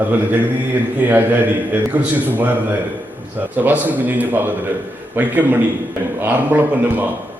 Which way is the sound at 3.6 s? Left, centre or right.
Right.